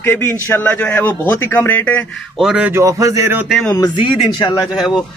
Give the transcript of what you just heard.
के भी इंशाल्लाह जो है वो बहुत ही कम रेट है और जो ऑफर्स दे रहे होते हैं वो मजीद इंशाल्लाह जो है वो।